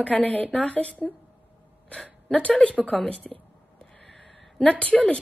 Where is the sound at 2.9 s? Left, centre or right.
Centre.